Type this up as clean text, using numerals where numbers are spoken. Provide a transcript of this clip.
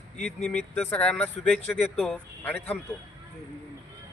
ईद निमित्त सगळ्यांना शुभेच्छा देतो आणि थांबतो.